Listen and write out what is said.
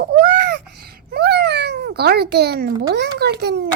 와, 몰랑 가든, 몰랑 가든.